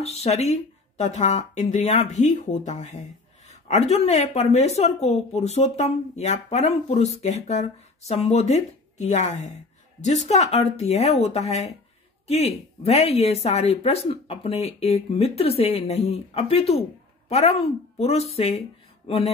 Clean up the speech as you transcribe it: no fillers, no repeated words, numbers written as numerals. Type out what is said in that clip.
शरीर तथा इंद्रियां भी होता है। अर्जुन ने परमेश्वर को पुरुषोत्तम या परम पुरुष कहकर संबोधित किया है, जिसका अर्थ यह होता है कि वह ये सारे प्रश्न अपने एक मित्र से नहीं अपितु परम पुरुष से उन्हें।